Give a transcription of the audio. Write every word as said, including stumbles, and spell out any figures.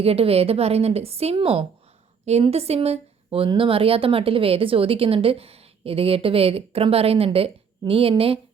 കേട്ട് വേദ പറയുന്നുണ്ട്, സിമ്മോ? എന്ത് സിമ്മ്? ഒന്നും അറിയാത്ത മട്ടിൽ വേദ ചോദിക്കുന്നുണ്ട്. ഇത് കേട്ട് വിക്രം പറയുന്നുണ്ട്, നീ എന്നെ